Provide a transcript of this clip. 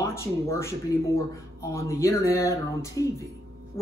Watching worship anymore on the internet or on TV.